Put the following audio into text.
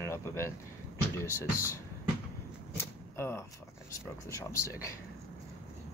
It up a bit to reduce its... Oh fuck, I just broke the chopstick.